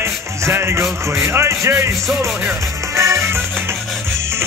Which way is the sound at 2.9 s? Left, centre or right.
Right.